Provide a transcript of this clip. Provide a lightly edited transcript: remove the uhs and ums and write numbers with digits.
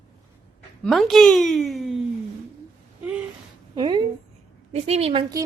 Monkey ดิสนีย์มี monkey.